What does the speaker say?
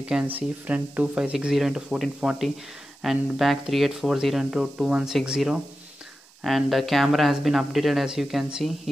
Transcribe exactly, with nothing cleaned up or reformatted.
You can see front two five six zero into fourteen forty and back three eight four zero into two one six zero, and the camera has been updated as you can see.